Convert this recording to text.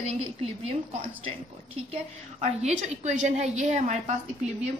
करेंगे equilibrium constant को, ठीक है। और ये जो इक्वेशन है ये है हमारे पास इक्विलिब्रियम।